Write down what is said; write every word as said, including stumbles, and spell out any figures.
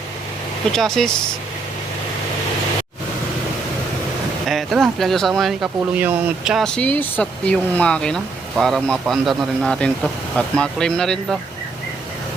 Ito chassis. Eto na, pinagsasama ni Kapulong yung chassis at yung makina para mapaandar na rin natin to at ma-claim na rin to.